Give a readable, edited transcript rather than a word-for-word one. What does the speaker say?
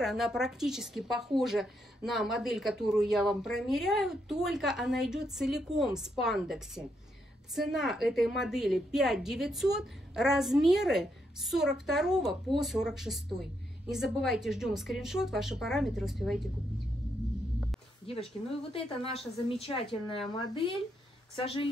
Она практически похожа на модель, которую я вам промеряю, только она идет целиком в спандексе. Цена этой модели 5900, размеры с 42 по 46. Не забывайте, ждем скриншот, ваши параметры успевайте купить. Девочки, ну и вот это наша замечательная модель. К сожалению,